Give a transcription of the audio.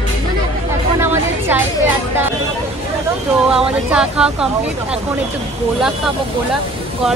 এখন আমাদের চাইতে একটা, তো আমাদের চা খাওয়া কমপ্লিট। এখন একটু গোলা খাবো, গোলা।